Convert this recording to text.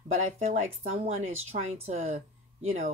But I feel like someone is trying to,